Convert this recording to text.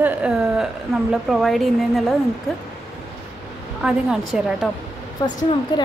നമ്മൾ പ്രൊവൈഡ് ചെയ്യുന്നതെന്നുള്ളത് നിങ്ങൾക്ക് ആദ്യം കാണിച്ചു തരാം കേട്ടോ. ഫസ്റ്റ് നമുക്ക്